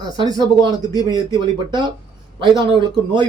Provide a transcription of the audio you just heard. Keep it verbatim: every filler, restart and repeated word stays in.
சனீஸ்வர பகவானுக்கு தீபம் ஏற்றி வழிபட்டால் வயதானவர்களுக்கு நோய்.